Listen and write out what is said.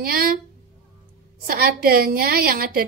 Seadanya yang ada.